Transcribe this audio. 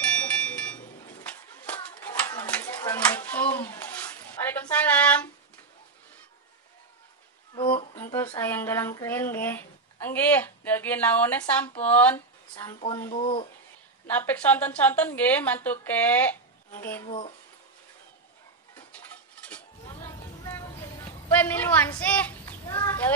Assalamualaikum. Waalaikumsalam. Bu, entos ayang dalam keren nggih. Nggih, gagi naone sampun. Sampun, Bu. Napik sonten-sonten nggih mantuke. Nggih, Bu. Kowe miluan sih. Ya.